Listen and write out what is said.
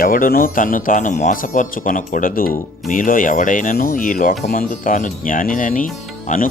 ఎవడునూ తన్ను తాను మోసపరుచుకొనకూడదు. మీలో ఎవడైనను ఈ లోకమందు తాను జ్ఞానినని.